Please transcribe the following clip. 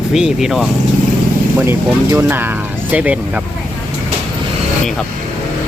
ฟรีพี่น้อง วันนี้ผมอยู่หน้าเซเว่นครับ นี่ครับ